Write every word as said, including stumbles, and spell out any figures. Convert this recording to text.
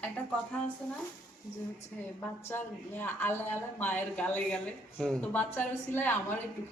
একটা কথা আছে না যে হচ্ছে বাচ্চার আলে আলে মায়ের গালে গালে, তো বাচ্চার সিলাই আমার একটু।